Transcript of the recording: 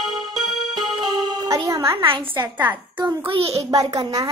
और ये हमारा 9 स्टेप था। तो हमको ये एक बार करना है।